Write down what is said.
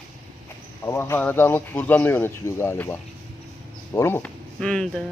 Ama hanedanlık buradan da yönetiliyor galiba. Doğru mu? Doğru.